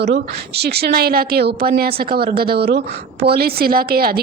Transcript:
ಶಿಕ್ಷಣ ಇಲಾಖೆಯ ಉಪನ್ಯಾಸಕ ವರ್ಗದವರು, ಪೊಲೀಸ್ ಇಲಾಖೆಯ.